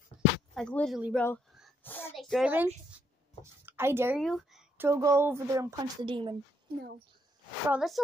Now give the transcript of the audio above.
Like, literally, bro. Yeah, they Draven, I dare you to go over there and punch the demon. No. Bro, that's